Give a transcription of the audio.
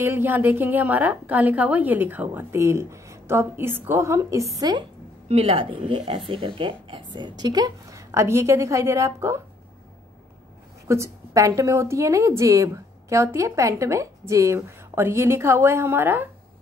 यहाँ देखेंगे हमारा कहाँ लिखा हुआ, ये लिखा हुआ तेल। तो अब इसको हम इससे मिला देंगे ऐसे करके ऐसे, ठीक है। अब ये क्या दिखाई दे रहा है आपको? कुछ पैंट में होती है ना ये जेब, क्या होती है पैंट में जेब। और ये लिखा हुआ है हमारा।